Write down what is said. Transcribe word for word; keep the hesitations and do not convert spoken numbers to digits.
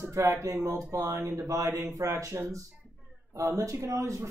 Subtracting, multiplying, and dividing fractions um, that you can always refer.